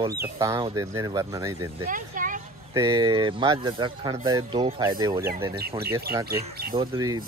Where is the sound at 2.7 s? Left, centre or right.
Centre.